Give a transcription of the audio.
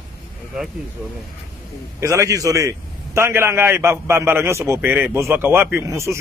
Ezalaki isolé. Ezalaki isolé. Tangela ngai bambala nyonso boopérer, bozwaka wapi mosusu?